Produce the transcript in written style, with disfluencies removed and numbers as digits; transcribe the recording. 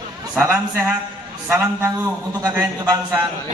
Salam sehat, salam tangguh untuk KKN Kebangsaan.